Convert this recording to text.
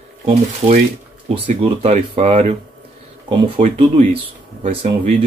Como foi o seguro tarifário, como foi tudo isso. Vai ser um vídeo.